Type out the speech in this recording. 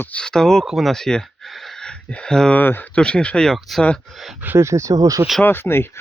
Ставок у нас є. Точніше як, це швидше всього, що частний.